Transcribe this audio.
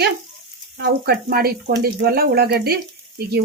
ನಾವು ಕಟ್ ಮಾಡಿ ಇಟ್ಕೊಂಡಿದ್ವಲ್ಲ ಉಳ್ಳಾಗಡ್ಡಿ, ಈಗ.